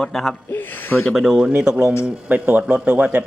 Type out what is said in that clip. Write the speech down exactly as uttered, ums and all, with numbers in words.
รถนะครับเพื่อจะไปดูนี่ตกลงไปตรวจรถหรือว่าจะ